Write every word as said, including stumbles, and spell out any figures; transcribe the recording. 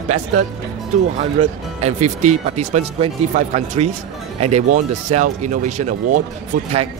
Bested two hundred fifty participants, twenty-five countries, and they won the Cell Innovation Award, Food Tech.